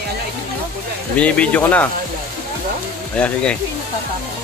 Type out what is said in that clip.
Binibidyo ko na. Ayan, sige.